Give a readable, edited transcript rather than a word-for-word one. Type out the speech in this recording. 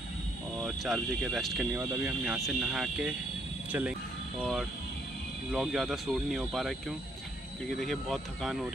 और 4 बजे के रेस्ट करने के बाद अभी हम यहाँ से नहा के चलेंगे। और व्लॉग ज़्यादा शूट नहीं हो पा रहा है, क्यों? क्योंकि देखिए बहुत थकान हो रही।